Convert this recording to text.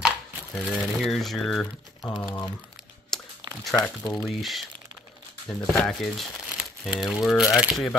And then here's your retractable leash in the package. And we're actually about